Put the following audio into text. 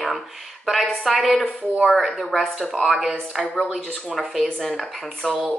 But I decided for the rest of August, I really just want to phase in a pencil.